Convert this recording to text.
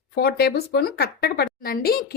4 table spoon కరెక్ట్గా పడుతుందండి.